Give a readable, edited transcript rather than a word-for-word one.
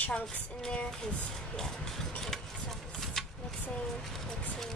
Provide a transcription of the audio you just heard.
Chunks in there, because, yeah, okay, so just mixing, mixing.